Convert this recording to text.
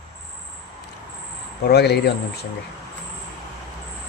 ಪರವಾಗಿಲ್ಲ, ಇರಿ ಒಂದು ನಿಮಿಷ ಹಂಗೆ.